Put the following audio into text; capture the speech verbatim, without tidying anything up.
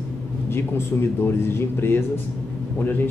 de consumidores e de empresas, onde a gente